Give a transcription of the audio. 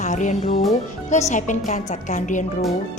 าเรียนรู้ เพื่อใช้เป็นการจัดการเรียนรู้